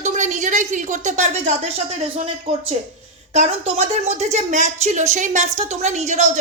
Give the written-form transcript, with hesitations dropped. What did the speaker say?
তোমরা নিজেরাই ফিল করতে পারবে যাদের সাথে রেজোনেট করছে, কারণ তোমাদের মধ্যে যে ম্যাচ ছিল সেই ম্যাচটা তোমরা নিজেরাও।